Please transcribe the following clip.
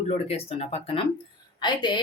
ఉడికేస్తున్నా పక్కన. అయితే.